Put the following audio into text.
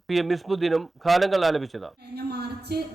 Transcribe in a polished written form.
PM മിസ്ബുദ്ദീനും ഗാനങ്ങൾ ആലപിച്ചത്. കഴിഞ്ഞ മാർച്ച്.